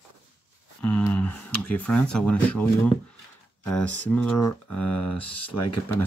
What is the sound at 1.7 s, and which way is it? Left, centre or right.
Speech, centre.